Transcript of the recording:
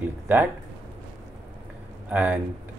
Click that, and